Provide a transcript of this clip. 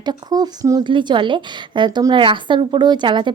এটা খুব স্মুথলি চলে, তোমরা রাস্তার উপরেও চালাতে।